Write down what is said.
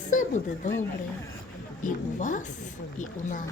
Все буде добре і у вас, і у нас.